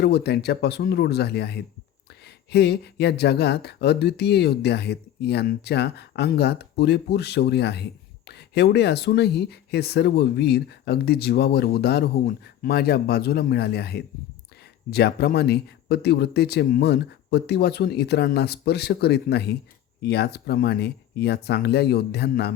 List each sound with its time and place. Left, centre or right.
0.0 s speech: left